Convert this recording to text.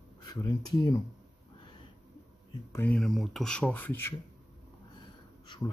Fiorentino. Il panino è molto soffice. Sulla